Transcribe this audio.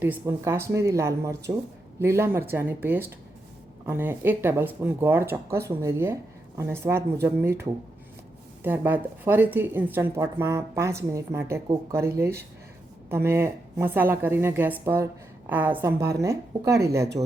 Teaspoon Kashmiri લાલ મરચું, લીલા મરચાંની પેસ્ટ અને 1 ટેબલ સ્પૂન ગોળ ચોક્કસ ઉમેરીએ અને સ્વાદ મુજબ મીઠું. ત્યારબાદ ફરીથી ઇન્સ્ટન્ટ પોટમાં 5 મિનિટ માટે કૂક કરી લઈશ. તમે મસાલા કરીને ગેસ પર આ સંભારને ઉકાળી લેજો.